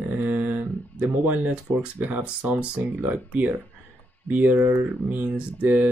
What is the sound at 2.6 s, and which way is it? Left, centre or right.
Speech, right.